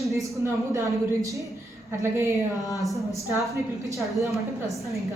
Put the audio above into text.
తీసుకుందాము దాని గురించి, అట్లాగే స్టాఫ్ని పిలిపించి అడుగుదామంటే ప్రస్తుతం ఇంకా.